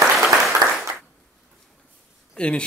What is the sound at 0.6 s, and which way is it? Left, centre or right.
Applause, right.